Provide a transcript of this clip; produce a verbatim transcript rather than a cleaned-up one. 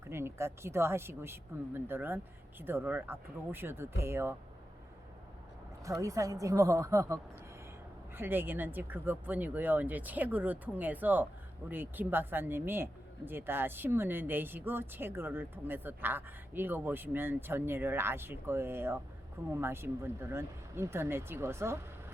그러니까 기도하시고 싶은 분들은 기도를 앞으로 오셔도 돼요. 더 이상 이제 뭐 할 얘기는 이제 그것뿐이고요. 이제 책으로 통해서 우리 김 박사님이 이제 다 신문에 내시고 책을 통해서 다 읽어보시면 전예를 아실 거예요. 궁금하신 분들은 인터넷 찍어서.